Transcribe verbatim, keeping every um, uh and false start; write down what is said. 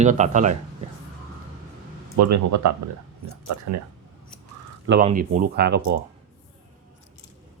นี่ก็ตัดเท่าไหร่เนี่ย บนเป็นหูก็ตัดมาเลยเนี่ยตัดแค่เนี้ย ระวังหนีบหูลูกค้าก็พอ